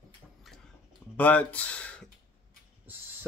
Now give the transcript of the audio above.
But